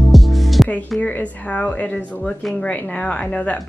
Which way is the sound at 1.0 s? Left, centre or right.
Centre.